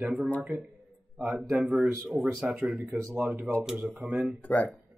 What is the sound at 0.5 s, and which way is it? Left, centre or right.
Speech, right.